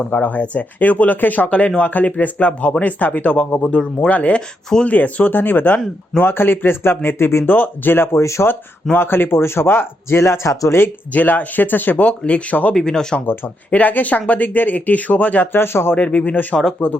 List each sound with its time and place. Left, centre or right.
0.1 s speech: left
3.2 s speech: left
6.2 s speech: left
8.2 s speech: left
9.0 s speech: left
11.1 s speech: left
12.0 s speech: left
12.7 s speech: centre
13.2 s speech: left
13.7 s speech: left
15.5 s speech: left
16.0 s speech: left